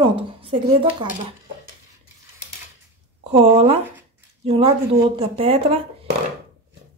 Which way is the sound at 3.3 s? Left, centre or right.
Right.